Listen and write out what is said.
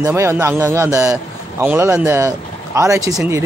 இந்த மாதிரி வந்து அங்கங்கே அந்த அவங்களால அந்த ஆராய்ச்சி செஞ்சு.